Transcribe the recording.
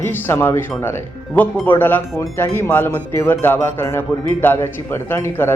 समावेश होणार आहे. वक्फ बोर्डाला कोणत्याही मालमत्तेवर दावा करण्यापूर्वी दाव्याची पडताळणी करावी.